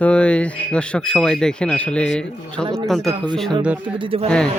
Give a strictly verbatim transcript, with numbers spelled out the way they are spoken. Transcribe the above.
তো এই দর্শক সবাই দেখেন, আসলে অত্যন্ত খুবই সুন্দর। হ্যাঁ।